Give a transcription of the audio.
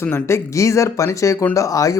అంటే గీజర్ పని చేయకుండా ఆగి.